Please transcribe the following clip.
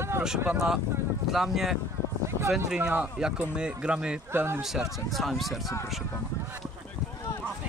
Proszę pana, dla mnie Wędrynia, jako my gramy pełnym sercem, całym sercem, proszę pana.